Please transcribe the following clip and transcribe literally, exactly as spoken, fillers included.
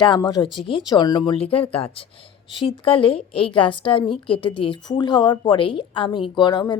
এটা আমার হচ্ছে গিয়ে চন্দ্রমল্লিকার গাছ। শীতকালে এই গাছটা আমি কেটে দিয়ে ফুল হওয়ার পরেই আমি গরমের।